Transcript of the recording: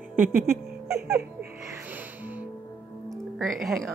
Alright, hang on.